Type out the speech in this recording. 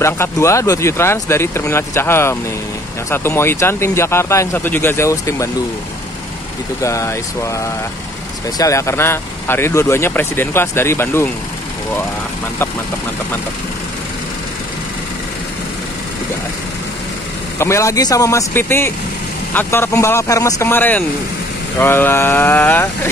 Berangkat 227 Trans dari Terminal Cicaheum nih. Yang satu Moichan tim Jakarta, yang satu juga Zeus tim Bandung. Gitu guys. Wah, spesial ya karena hari ini dua-duanya presiden kelas dari Bandung. Wah, mantap, mantap, mantap, mantap. Gitu guys. Kembali lagi sama Mas Piti, aktor pembalap Hermes kemarin. Walah.